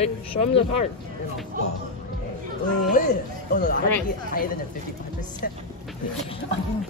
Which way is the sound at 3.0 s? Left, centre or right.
Left.